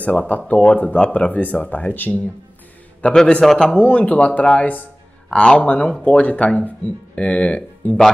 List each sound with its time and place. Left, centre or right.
0.0 s speech: left
3.4 s speech: centre
3.9 s speech: left
5.3 s speech: centre
7.8 s speech: left